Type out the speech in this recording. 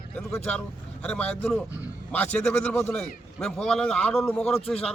ఎందుకు వచ్చారు? అరే మా ఎద్దులు మా చేతి ఎద్దులు పోతున్నాయి, మేము పోవాలని ఆడోళ్ళు మొగలు చూసినారు.